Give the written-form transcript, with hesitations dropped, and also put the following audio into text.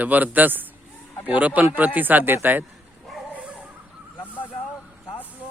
जबरदस्त पोरं पण प्रतिसाद देत आहेत.